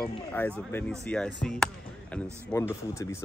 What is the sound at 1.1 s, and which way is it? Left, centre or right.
Speech, centre.